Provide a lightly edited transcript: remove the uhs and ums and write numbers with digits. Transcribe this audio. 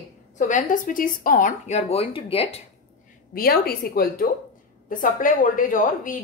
So when the switch is on, you are going to get Vout is equal to the supply voltage or